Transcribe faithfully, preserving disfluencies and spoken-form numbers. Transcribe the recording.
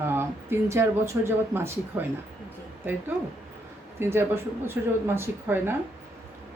তিন চার বছর যাবৎ মাসিক হয় না, তাই তো? তিন চার বছর বছর যাবৎ মাসিক হয় না।